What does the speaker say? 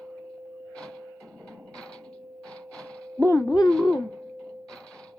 Bum bum bum.